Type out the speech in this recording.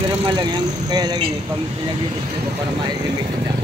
Pero man lang yan, kaya lang ini, pag pinag-display ko para ma-eliminate na.